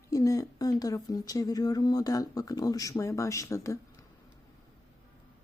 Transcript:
Yine ön tarafını çeviriyorum. Model bakın oluşmaya başladı.